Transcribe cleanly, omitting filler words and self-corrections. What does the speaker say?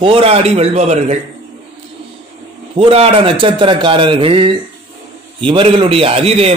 போராடி வெல்பவர்கள். பூராட நட்சத்திரக்காரர்கள் இவர்களுடைய அதிதேவ.